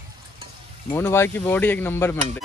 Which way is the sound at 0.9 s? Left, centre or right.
Centre.